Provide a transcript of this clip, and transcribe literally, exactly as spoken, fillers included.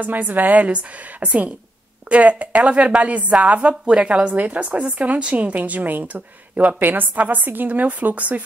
Mais velhos. Assim, ela verbalizava por aquelas letras coisas que eu não tinha entendimento. Eu apenas estava seguindo meu fluxo e